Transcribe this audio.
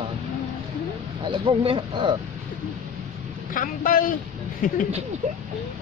ហើយល្ងងនេះអឺ ខំទៅ។